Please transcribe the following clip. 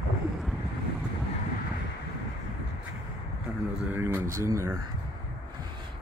I don't know that anyone's in there.